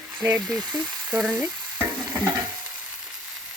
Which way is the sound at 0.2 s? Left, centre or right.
Right.